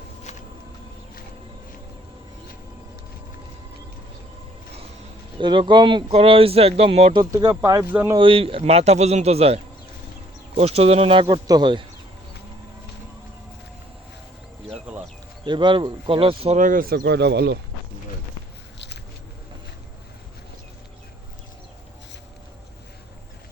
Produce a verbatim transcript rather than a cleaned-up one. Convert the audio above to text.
এরকম করা হয়েছে একদম মোটর থেকে পাইপ যেন ওই মাথা পর্যন্ত যায়, কষ্ট যেন না করতে হয়। এবার কলস সরা গেছে কয়টা ভালো।